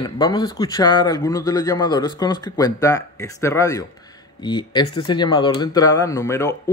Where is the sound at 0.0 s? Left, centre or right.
Centre.